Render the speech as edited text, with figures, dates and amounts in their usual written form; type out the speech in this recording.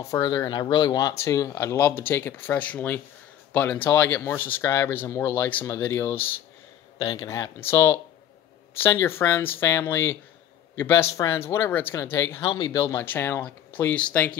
further, and I really want to. I'd love to take it professionally, but until I get more subscribers and more likes on my videos, that ain't gonna happen. So send your friends, family, your best friends, whatever it's gonna take. Help me build my channel. Please, thank you.